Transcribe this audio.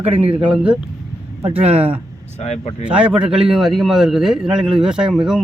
சாக்கடை நீர் கலந்து மற்றும் சாயப்பட்ட கழிவு அதிகமாக இருக்குது. இதனால் எங்களுக்கு விவசாயம் மிகவும்.